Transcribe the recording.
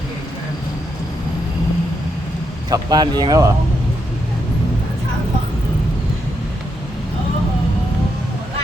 ขับบ้านเองแล้วเหรอ